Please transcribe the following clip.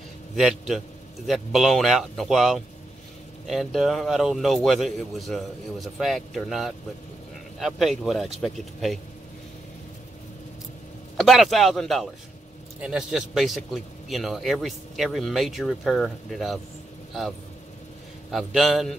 that blown out in a while. And I don't know whether it was a fact or not, but I paid what I expected to pay. About $1,000. And that's just basically, you know, every major repair that I've done.